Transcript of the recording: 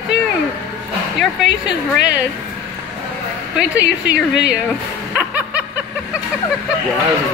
Too. Your face is red. Wait till you see your video. Your eyes is